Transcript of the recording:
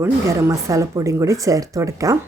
ഗരം മസാലപ്പൊടിയും കൂടി ചേർത്ത് കൊടുക്കാം.